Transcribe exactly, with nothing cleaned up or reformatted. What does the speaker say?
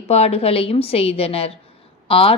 ஏற்பாடுகளையும் செய்தனர். ஆர்.